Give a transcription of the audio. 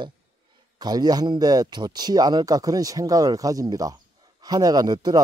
관리하는데 좋지 않을까 그런 생각을 가집니다. 한 해가 늦더라도.